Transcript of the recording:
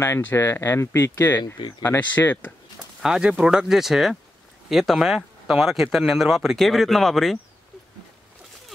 9 છે, NPK અને શેત, આ જે પ્રોડક્ટ જે છે એ તમે તમારા ખેતરની અંદર વાપરી. કેવી રીતના વાપરી?